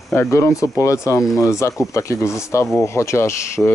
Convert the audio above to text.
Gorąco polecam zakup takiego zestawu, chociaż